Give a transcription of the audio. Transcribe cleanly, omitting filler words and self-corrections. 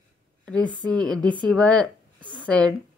Deceiver said.